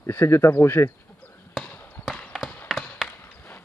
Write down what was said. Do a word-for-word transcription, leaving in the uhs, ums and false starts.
Essaye de t'approcher.